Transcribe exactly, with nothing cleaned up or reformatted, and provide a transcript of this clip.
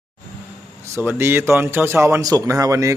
สวัสดีตอนเช้าเช้าๆวันศุกร์นะฮะวันนี้